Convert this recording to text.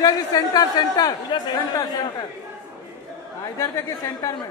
Ji centre centre centre centre, हाँ इधर देखिए सेंटर में।